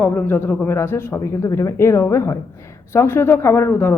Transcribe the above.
Problem যত রকমের আছে সবই কিন্তু ভিটামিন এর অভাবে হয়। সংশ্লিষ্ট খাবারের উদাহরণ।